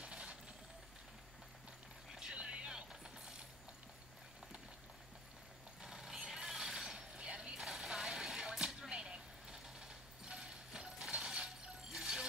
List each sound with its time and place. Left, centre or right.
0.0 s vehicle: right
2.1 s music: centre
5.8 s vehicle: centre
7.2 s a sound: right
11.9 s music: centre